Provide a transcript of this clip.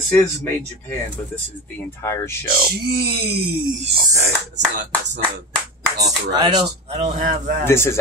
This is made in Japan, but this is the entire show. Jeez. Okay. That's not authorized. I don't have that. This is